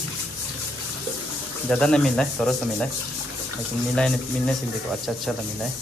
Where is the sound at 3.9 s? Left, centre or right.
Centre.